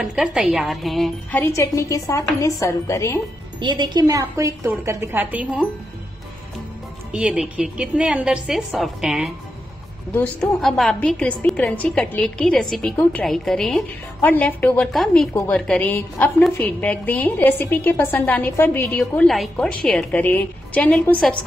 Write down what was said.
बनकर तैयार हैं। हरी चटनी के साथ इन्हें सर्व करें। ये देखिए, मैं आपको एक तोड़कर दिखाती हूँ। ये देखिए कितने अंदर से सॉफ्ट हैं। दोस्तों, अब आप भी crispy crunchy cutlet की रेसिपी को ट्राई करें और लेफ्ट ओवर का मेक ओवर करें। अपना फीडबैक दें। रेसिपी के पसंद आने पर वीडियो को लाइक और शेयर करें। चैनल को सब्सक्राइब।